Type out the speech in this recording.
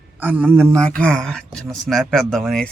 అన్నం తిన్నాక చిన్న స్నాప్ వేద్దామనేసి.